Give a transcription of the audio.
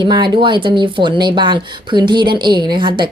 มาด้วยจะมีฝนในบางพื้นที่นั่นเองนะคะแต่